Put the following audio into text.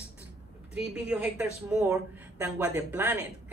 3 billion hectares more than what the planet